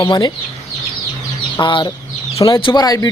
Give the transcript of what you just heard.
Company. R Sonali super hybrid.